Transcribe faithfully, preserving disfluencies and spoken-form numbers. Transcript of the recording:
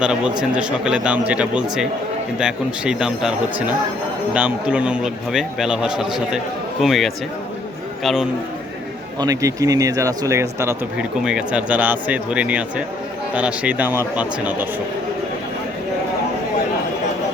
তারা বলছেন যে সকালে দাম যেটা বলছে, কিন্তু এখন সেই দামটা আর হচ্ছে না। দাম তুলনামূলকভাবে বেলা হওয়ার সাথে সাথে কমে গেছে, কারণ অনেকেই কিনে নিয়ে যারা চলে গেছে তারা তো ভিড় কমে গেছে, আর যারা আছে ধরে নিয়ে আছে তারা সেই দাম আর পাচ্ছে না দর্শক।